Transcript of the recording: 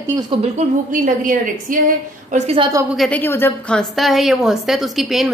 उसको बिल्कुल भूख नहीं लग रही है, एनोरेक्सिया है, और उसके साथ वो आपको कहते हैं कि वो जब खांसता है या वो हंसता है तो उसकी पेन।